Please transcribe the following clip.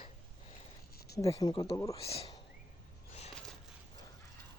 দেখেন কত বড় হয়েছে।